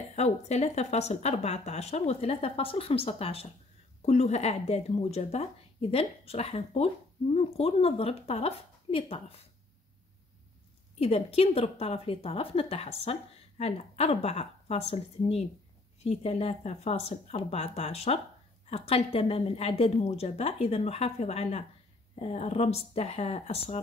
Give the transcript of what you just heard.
أو 3.14 و 3.15، كلها أعداد موجبة. إذن واش راح نقول؟ نقول نضرب طرف لطرف. إذا كي نضرب طرف لطرف نتحصل على 4.2 في 3.14، أقل تماما أعداد موجبة. إذا نحافظ على الرمز تاع أصغر.